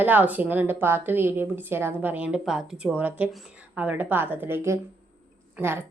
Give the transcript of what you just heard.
ആവശ്യങ്ങളുണ്ട്. പാത്തു video പിടിച്ചു തരാമെന്ന് പറയുന്നുണ്ട്. പാത്തു ചോറൊക്കെ അവരുടെ പാത്രത്തിലേക്ക് നിറച്ച്.